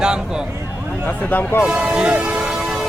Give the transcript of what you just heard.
দাম কম। আজকে দাম কম।